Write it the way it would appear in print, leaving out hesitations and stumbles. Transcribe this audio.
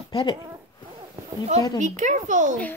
Pet it. You pet him. Be careful.